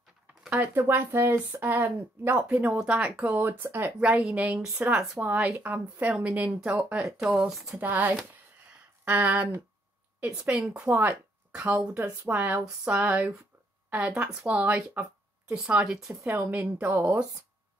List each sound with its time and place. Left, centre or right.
0.5 s a woman's voice: right
4.2 s a woman's voice: centre
7.8 s a woman's voice: right
15.5 s a woman's voice: centre
16.3 s speech: right